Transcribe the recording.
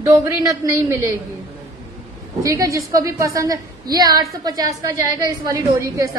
डोगरी नथ नहीं मिलेगी, ठीक है। जिसको भी पसंद है, ये 850 का जाएगा इस वाली डोरी के साथ।